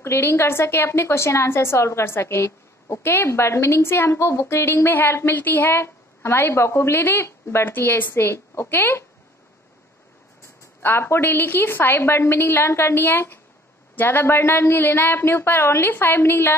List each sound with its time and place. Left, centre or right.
0.0 s a woman's voice: left
10.8 s a woman's voice: left